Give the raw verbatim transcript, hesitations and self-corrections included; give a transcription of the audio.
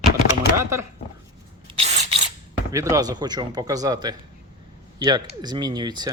Акумулятор. Відразу хочу вам показати, як змінюється.